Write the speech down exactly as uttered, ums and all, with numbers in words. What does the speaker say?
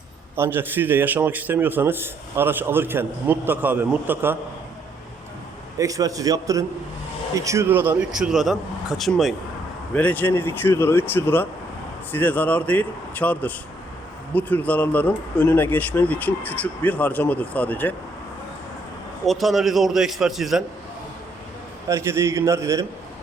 Ancak siz de yaşamak istemiyorsanız araç alırken mutlaka ve mutlaka ekspertiz yaptırın. iki yüz liradan üç yüz liradan kaçınmayın. Vereceğiniz iki yüz lira üç yüz lira size zarar değil kârdır. Bu tür zararların önüne geçmeniz için küçük bir harcamadır sadece. Otoanaliz Ordu Ekspertiz'den herkese iyi günler dilerim.